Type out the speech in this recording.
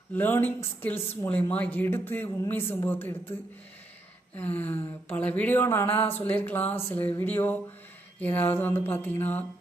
Learning skills மூலயமா எடுத்து உண்மை சம்பவத்தை எடுத்து பல வீடியோ நானாக சொல்லியிருக்கலாம். சில வீடியோ ஏதாவது வந்து பார்த்திங்கன்னா.